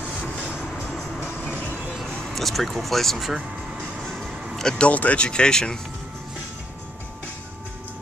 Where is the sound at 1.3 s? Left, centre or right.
Left.